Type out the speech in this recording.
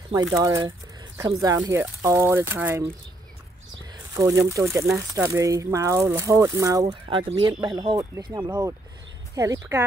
My daughter comes down here all the time. កូនខ្ញុំចូលចិត្តណាស់ strawberry មករហូតមកឲ្យតែមានបេះរហូតបេះញ៉ាំរហូតហើយនេះផ្កា។